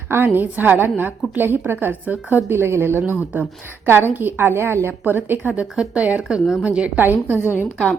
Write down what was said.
आणि झाडांना कुठल्याही प्रकारचं खत दिलं गेलेलं नव्हतं, कारण की आल्या आल्या परत एखादं खत तयार करणं म्हणजे टाईम कन्झ्युमिंग काम.